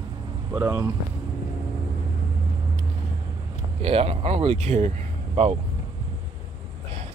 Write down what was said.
But yeah, I don't really care about